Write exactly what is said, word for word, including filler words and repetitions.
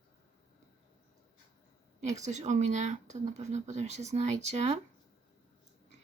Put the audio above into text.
Jak coś ominę, to na pewno potem się znajdzie.